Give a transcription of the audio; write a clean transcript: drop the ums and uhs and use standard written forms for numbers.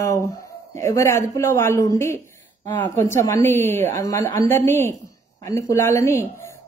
ఎవరి అదుపులో వాళ్ళు ఉండి కొంచెం అన్ని అందరినీ అన్ని కులాలని.